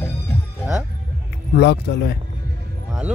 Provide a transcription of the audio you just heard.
हा? व्लॉग चालू आहे. मालूम.